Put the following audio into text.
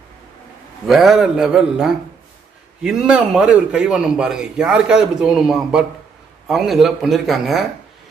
வேற லெவலில் என்ன மாதிரி ஒரு கைவண்ணம் பாருங்கள். யாருக்காவது இப்படி தோணுமா? பட் அவங்க இதெல்லாம் பண்ணியிருக்காங்க.